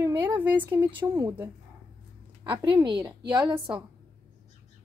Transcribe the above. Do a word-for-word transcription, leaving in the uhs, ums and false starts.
Primeira vez que emitiu muda. A primeira. E olha só.